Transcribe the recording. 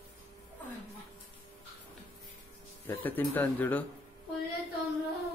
ఎట్ట తింటాను చూడు.